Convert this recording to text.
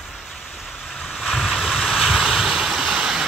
(no speech)